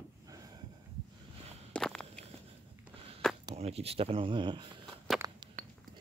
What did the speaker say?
Don't want to keep stepping on that.